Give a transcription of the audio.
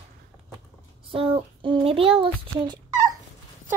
So maybe I'll just change. Ah!